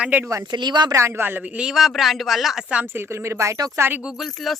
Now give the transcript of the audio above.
Branded once, లీవా brand వాళ్ళవి. లీవా brand వాళ్ళ అస్సాం సిల్కులు. మీరు బయట ఒకసారి గూగుల్స్లో.